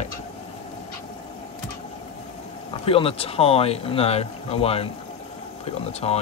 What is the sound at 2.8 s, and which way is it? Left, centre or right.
Speech, centre.